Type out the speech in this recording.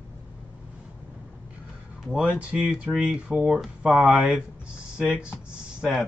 1, 2, 3, 4, 5, 6, 7.